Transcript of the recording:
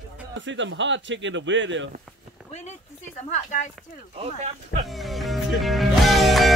See some hot chick in the video. We need to see some hot guys too. Okay.